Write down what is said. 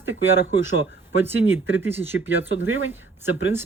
Я рахую, що по ціні 3500 гривень це, в принципі,